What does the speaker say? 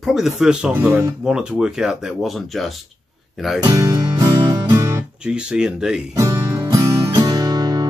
Probably the first song that I wanted to work out that wasn't just, you know, G, C and D.